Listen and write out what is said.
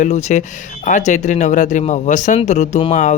છે. આ ચૈત્રી નવરાત્રિમાં વસંત ઋતુમાં.